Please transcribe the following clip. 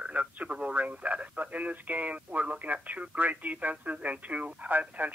Of Super Bowl ring status. But in this game, we're looking at two great defenses and two high potential